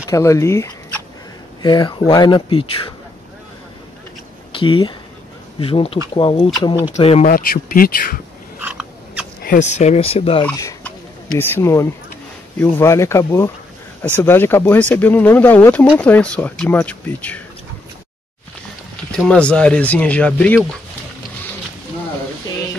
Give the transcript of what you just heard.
Aquela ali é Huayna Picchu, que junto com a outra montanha Machu Picchu recebe a cidade desse nome. E o vale acabou, a cidade acabou recebendo o nome da outra montanha só, de Machu Picchu. Aqui tem umas areazinhas de abrigo.